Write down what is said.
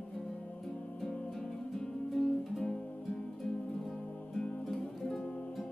(no speech)